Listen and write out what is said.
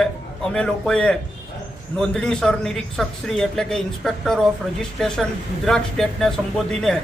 અમે લોકોએ નોંધણી સર નિરીક્ષક શ્રી એટલે કે inspector of registration Gujarat સ્ટેટને સંબોધીને.